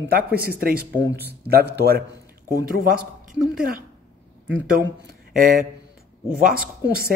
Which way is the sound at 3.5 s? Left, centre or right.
Right.